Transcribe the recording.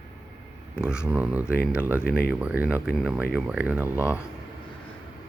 ঘোষণা অনুযায়ী, ইন্নাল্লাযীনা ইউবাইউনাকা ইন্নামা ইউবাইউনাল্লাহ।